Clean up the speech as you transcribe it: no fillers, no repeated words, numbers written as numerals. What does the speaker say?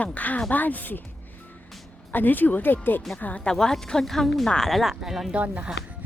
ลังคาบ้านสิ อันนี้ถือว่าเด็กๆนะคะ แต่ว่าค่อนข้างหนาแล้วล่ะในลอนดอนนะคะ